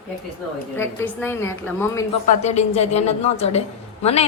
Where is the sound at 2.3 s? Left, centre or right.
Centre.